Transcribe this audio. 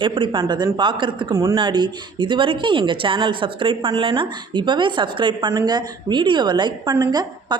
எப்படி பண்ணுறதுன்னு பார்க்குறதுக்கு முன்னாடி இது வரைக்கும் எங்கள் சேனல் சப்ஸ்கிரைப் பண்ணலைன்னா இப்போவே சப்ஸ்கிரைப் பண்ணுங்கள், வீடியோவை லைக் பண்ணுங்கள்.